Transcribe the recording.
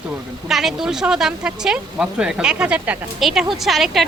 কানের দুল সহ দাম থাকছে মাত্র 1000 টাকা। এটা হচ্ছে আরেকটা।